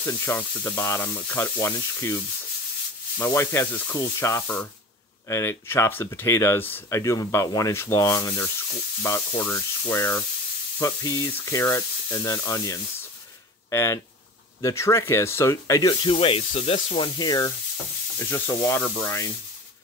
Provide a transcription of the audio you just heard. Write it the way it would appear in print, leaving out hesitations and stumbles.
In chunks at the bottom, cut 1-inch cubes. My wife has this cool chopper, and it chops the potatoes. I do them about 1 inch long, and they're about quarter inch square. Put peas, carrots, and then onions. And the trick is, so I do it two ways. So this one here is just a water brine.